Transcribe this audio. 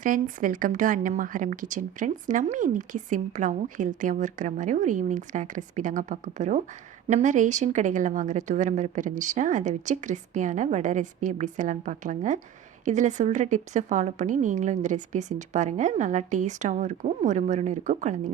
Friends, welcome to Annam Aharam kitchen. Friends, நம்ம இன்றைக்கி சிம்பிளாகவும் ஹெல்த்தியாகவும் இருக்கிற மாதிரி ஒரு evening snack recipe தாங்க பார்க்க போகிறோம். நம்ம ரேஷன் கடைகளில் வாங்குகிற துவரம்பருப்பு இருந்துச்சுன்னா அதை வச்சு கிறிஸ்பியான வடை ரெசிபி எப்படி செய்யலான்னு பார்க்கலாங்க. இதில் சொல்கிற டிப்ஸை ஃபாலோ பண்ணி நீங்களும் இந்த ரெசிபியை செஞ்சு பாருங்கள். நல்லா டேஸ்ட்டாகவும் இருக்கும், மொறுமொறுன்னு இருக்கும், குழந்தைங்க.